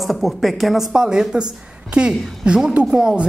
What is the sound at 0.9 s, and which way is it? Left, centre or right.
A woman's voice, centre.